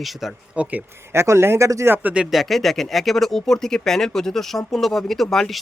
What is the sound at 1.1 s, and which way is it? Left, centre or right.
Speech, right.